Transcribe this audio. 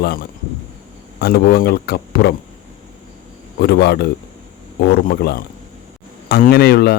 അനുഭവങ്ങൾക്കപ്പുറം ഒരുപാട് ഓർമ്മകളാണ്. അങ്ങനെയുള്ള.